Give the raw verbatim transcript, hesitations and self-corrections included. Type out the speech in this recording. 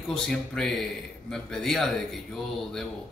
Siempre me pedía de que yo debo.